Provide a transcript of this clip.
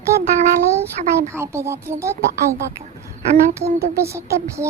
দাঁড়ালেই সবাই ভয় পেয়ে যাচ্ছিল। দেখবে, এই দেখো আমার কিন্তু বেশ একটা।